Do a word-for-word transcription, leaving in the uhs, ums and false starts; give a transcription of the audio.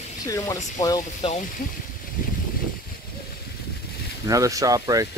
She didn't want to spoil the film. Another shop right